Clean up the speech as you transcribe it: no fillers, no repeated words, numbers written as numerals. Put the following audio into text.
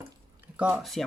ก็เสียบ